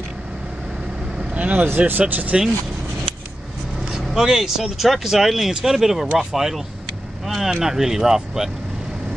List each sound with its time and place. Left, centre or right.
1.3 s speech: right
4.1 s speech: centre